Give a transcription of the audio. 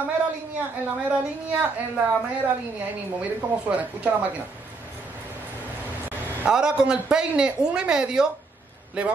Mera línea, en la mera línea, en la mera línea, ahí mismo. Miren cómo suena, escucha la máquina. Ahora con el peine 1,5 le vamos.